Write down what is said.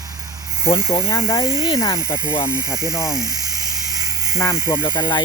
ฝนตกยามใดน้ำกระท่วมค่ะพี่น้อง น้ำท่วมแล้วก็ไหล